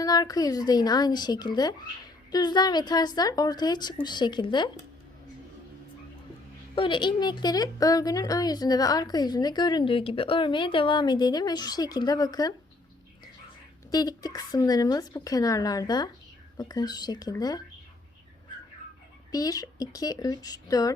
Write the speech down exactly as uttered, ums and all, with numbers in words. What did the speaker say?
Arka yüzü de yine aynı şekilde düzler ve tersler ortaya çıkmış şekilde. Böyle ilmekleri örgünün ön yüzünde ve arka yüzünde göründüğü gibi örmeye devam edelim ve şu şekilde bakın delikli kısımlarımız bu kenarlarda. Bakın şu şekilde bir, iki, üç, dört.